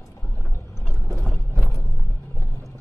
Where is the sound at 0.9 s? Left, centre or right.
Left.